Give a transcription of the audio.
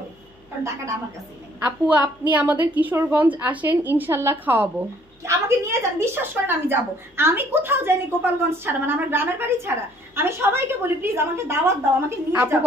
কারণ টাকাটা আমার কাছেই নেই। আপু আপনি আমাদের কিশোরগঞ্জ আসেন, ইনশাল্লাহ খাওয়াবো। আমাকে নিয়ে যান, বিশ্বাস করেন আমি যাব। আমি কোথাও যাইনি গোপালগঞ্জ ছাড়া, মানে আমার গ্রামের বাড়ি ছাড়া। আমি সবাইকে বলি প্লিজ আমাকে দাওয়াত দাও, আমাকে নিয়ে যাও।